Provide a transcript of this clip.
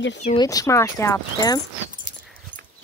Suvi pishmashyapti.